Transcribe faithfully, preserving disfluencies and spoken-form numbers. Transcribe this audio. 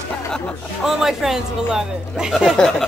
All my friends will love it.